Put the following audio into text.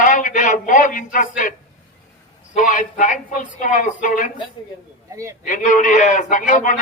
They are more interested. So I thankful to our students. எங்களுடைய சங்கல்ப.